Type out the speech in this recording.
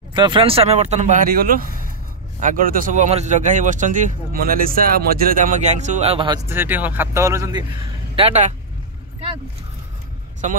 ତ ଫ୍ରେଣ୍ଡସ୍, ଆମେ ବର୍ତ୍ତମାନ ବାହାରି ଗଲୁ। ଆଗରୁ ତ ସବୁ ଆମର ଜଗା ହେଇ ବସିଛନ୍ତି, ମୋନାଲିସା, ଆଉ ମଝିରେ ତ ଆମ ଗ୍ୟାଙ୍ଗ ସବୁ, ଆଉ ଭାଉଜ ତ ସେଠି ହାତ ହଲଉଛନ୍ତି। ଟାଟା।